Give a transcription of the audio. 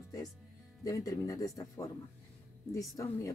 Ustedes deben terminar de esta forma. ¿Listo? Mira.